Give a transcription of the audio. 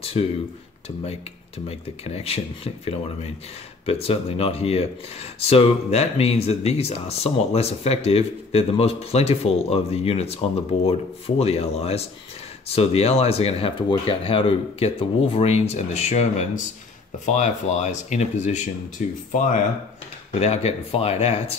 2 to make the connection, if you know what I mean. But certainly not here. So that means that these are somewhat less effective. They're the most plentiful of the units on the board for the Allies. So the Allies are going to have to work out how to get the Wolverines and the Shermans, the Fireflies, in a position to fire without getting fired at.